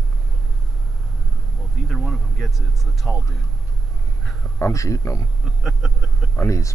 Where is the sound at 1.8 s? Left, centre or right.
Centre.